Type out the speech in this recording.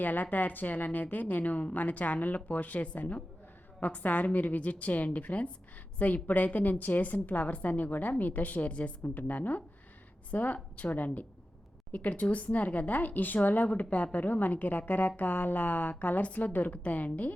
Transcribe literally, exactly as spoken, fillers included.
ఎలా తయారు చేయాలనేది నేను మన ఛానల్లో పోస్ట్ చేశాను, ఒకసారి మీరు విజిట్ చేయండి ఫ్రెండ్స్. సో ఇప్పుడైతే నేను చేసిన ఫ్లవర్స్ అన్నీ కూడా మీతో షేర్ చేసుకుంటున్నాను. సో చూడండి, ఇక్కడ చూస్తున్నారు కదా, ఈ షోలావుడ్ పేపరు మనకి రకరకాల కలర్స్లో దొరుకుతాయండి.